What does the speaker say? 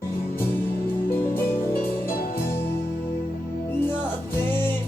ငါအသင်